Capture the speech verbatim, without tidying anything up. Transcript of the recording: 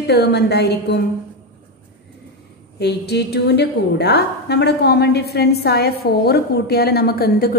Term എന്തായിരിക്കും? Eighty ടുവിന്റെ കൂടെ നമ്മുടെ കോമൺ ഡിഫറൻസ് ആയ ഫോർ കൂട്ടിയാൽ നമുക്ക് എന്ത്?